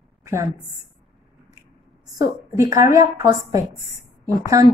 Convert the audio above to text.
plants. So the career prospects in plant